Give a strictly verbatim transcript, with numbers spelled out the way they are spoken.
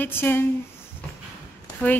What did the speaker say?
Kitchen.